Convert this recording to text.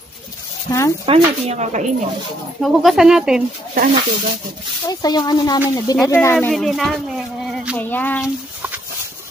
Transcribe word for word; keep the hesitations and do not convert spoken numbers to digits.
Ha? Paano natin yung kakainin? Maghugasan natin. Saan natin hugasan? So, ito yung ano namin, na binili Ito na namin. Bili namin. Ayan.